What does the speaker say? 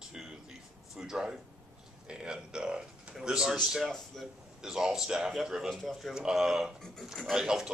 To the food drive, and this It was our staff that, is all staff driven. yep, all staff driven. I helped.